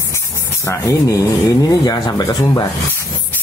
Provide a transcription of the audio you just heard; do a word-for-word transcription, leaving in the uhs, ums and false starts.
Nah ini, ini nih jangan sampai kesumbat.